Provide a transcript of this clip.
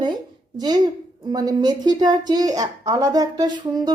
যে মানে মেথিটার যে আলাদা একটা সুন্দর।